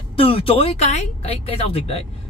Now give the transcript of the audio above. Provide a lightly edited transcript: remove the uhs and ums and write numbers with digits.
Từ chối cái giao dịch đấy.